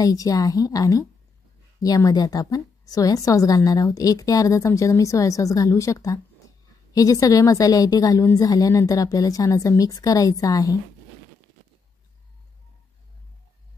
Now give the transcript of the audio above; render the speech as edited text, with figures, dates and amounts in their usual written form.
घालायची आहे आणि यामध्ये आता आपण सोया सॉस घालणार आहोत. 1 ते अर्धा चमचा तुम्ही सोया सॉस घालू शकता. हे जे सगळे मसाले आहेत ते घालून झाल्यानंतर आपल्याला छान असं मिक्स करायचं आहे.